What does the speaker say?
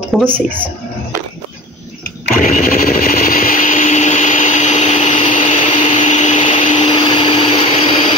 Com vocês.